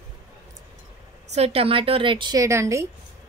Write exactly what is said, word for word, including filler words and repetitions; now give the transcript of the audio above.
So tomato red shade అండి.